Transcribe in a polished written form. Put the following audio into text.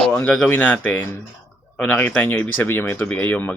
Ang gagawin natin, kung nakita nyo, ibig sabihin niya may tubig ay yung